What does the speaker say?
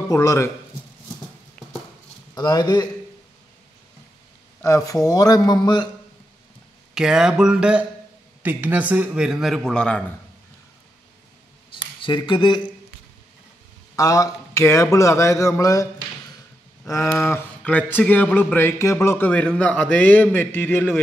പുള്ളറ്, അതായത് 4 mm കേബിളിന്റെ thickness വരുന്നൊരു പുള്ളറാണ്. ശരിക്കിത് ആ കേബിൾ, അതായത് നമ്മൾ clutch cable, break കേബിളൊക്കെ വരുന്ന അതേ മെറ്റീരിയൽ.